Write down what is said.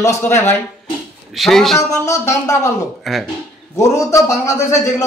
Loss কোথায় ভাই? সেই খাওয়াটা বাড়লো, দামটা বাড়লো। হ্যাঁ, গরু তো বাংলাদেশে যেগুলো।